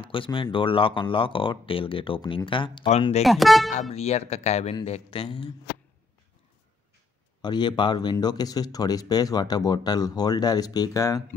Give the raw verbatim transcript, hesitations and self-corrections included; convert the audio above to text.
आपको इसमें door lock unlock और tell gate opening का। और देखें अब रियर का कैबिन देखते हैं। और ये पावर विंडो के स्विच, थोड़ी space, water bottle holder, speaker.